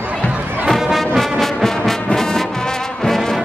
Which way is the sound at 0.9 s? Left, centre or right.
Centre.